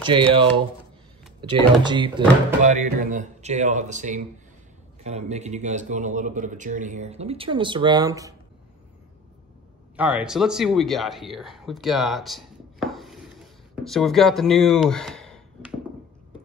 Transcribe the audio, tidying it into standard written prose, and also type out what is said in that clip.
JL, the JL Jeep, the Gladiator, and the JL have the same, kind of making you guys go on a little bit of a journey here. Let me turn this around. All right, so let's see what we got here. We've got the new